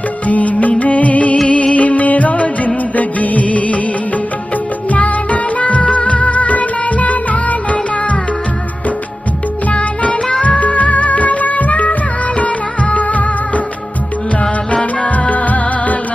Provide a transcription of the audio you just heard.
तिमी नै मेरो जिन्दगी। ला ला ला ला ला ला ला ला ला ला ला ला। ला ला।